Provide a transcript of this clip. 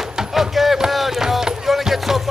Okay, well, you know, you only get so far.